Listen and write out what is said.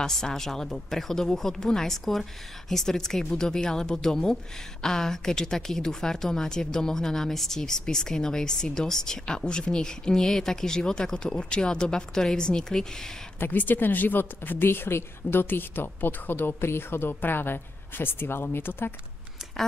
Pasáž alebo prechodovú chodbu najskôr historickej budovy alebo domu. A keďže takých dufartov máte v domoch na námestí v Spišskej Novej Vsi dosť a už v nich nie je taký život, ako to určila doba, v ktorej vznikli, tak vy ste ten život vdýchli do týchto podchodov, príchodov práve festivalom. Je to tak?